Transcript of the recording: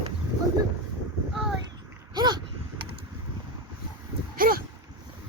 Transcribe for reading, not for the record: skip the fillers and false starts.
Aldım. Ay. Hera. Hera.